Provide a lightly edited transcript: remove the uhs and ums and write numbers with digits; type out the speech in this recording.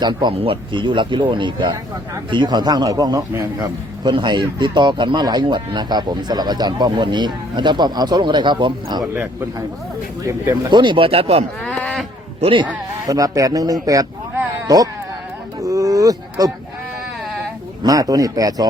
จารย์ป้อมงวดที่อยู่หลักกิโลนี่ก็ที่อยู่ข้างทางหน่อยป้องเนาะ แม่นครับ เพิ่นให้ติดต่อกันมาหลายงวดนะครับผมสำหรับอาจารย์ป้อมงวดนี้อาจารย์ป้อมเอาโซลงก็ได้ครับผม งวดแรกเพิ่นให้เต็มเต็มๆแล้ว ตัวนี้บ่อาจารย์ป้อม ตัวนี้เพิ่นว่า8118ตบเออตึบมาตัวนี้82